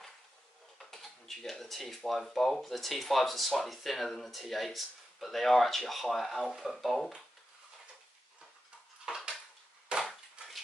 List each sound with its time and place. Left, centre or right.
0.7 s speech: centre
9.1 s dishes: right
9.9 s splinter: right